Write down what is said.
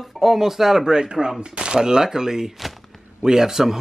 Almost out of breadcrumbs, but luckily we have some